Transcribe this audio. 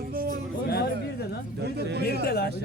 Oğlum bari bir de lan. Bir de lan.